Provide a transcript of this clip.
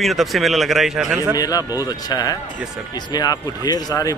तब से मेला लग रहा है शायद, है ना सर? मेला बहुत अच्छा है। Yes sir. इसमें आपको ढेर सारे।